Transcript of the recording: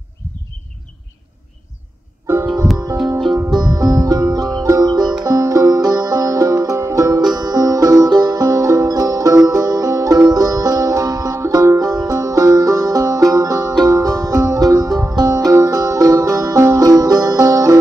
(no speech)